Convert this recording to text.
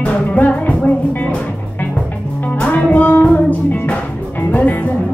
The right way. I want you to listen.